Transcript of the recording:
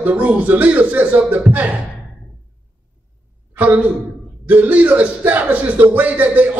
The rules. The leader sets up the path. Hallelujah. The leader establishes the way that they